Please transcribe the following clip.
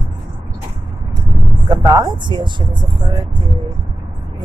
גם בארץ יש, אני זוכרת.